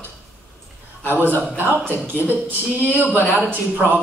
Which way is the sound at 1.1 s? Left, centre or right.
Right.